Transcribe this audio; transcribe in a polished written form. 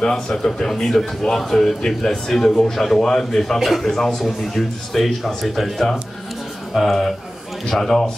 Ça t'a permis de pouvoir te déplacer de gauche à droite, mais faire ta présence au milieu du stage quand c'était le temps. J'adore.